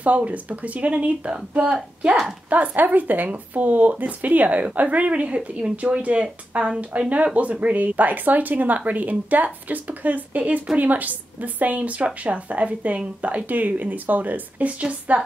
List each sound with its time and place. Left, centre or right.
0.0 s speech: right
2.5 s a woman's voice: right
6.5 s speech: centre
6.8 s a woman's voice: right